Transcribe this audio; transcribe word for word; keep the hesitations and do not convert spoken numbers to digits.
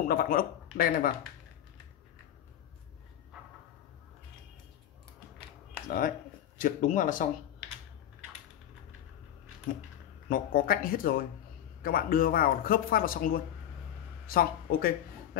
Là vặn con ốc đen này vào. Đấy, trượt đúng vào là xong. Nó có cạnh hết rồi. Các bạn đưa vào khớp phát là xong luôn. Xong, ok.